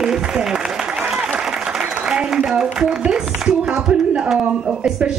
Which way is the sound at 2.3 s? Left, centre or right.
Centre.